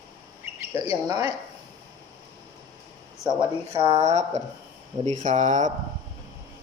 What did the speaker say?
เจ้าเอี้ยงน้อย สวัสดีครับ สวัสดีครับ